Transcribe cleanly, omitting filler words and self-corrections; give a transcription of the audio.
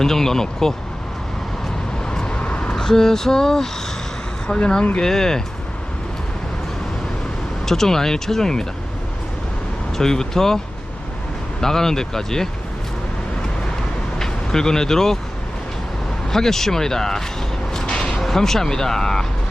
견적 넣어놓고, 그래서 확인한 게 저쪽 라인이 최종입니다. 저기부터 나가는 데까지 긁어내도록 하겠습니다. 감사합니다.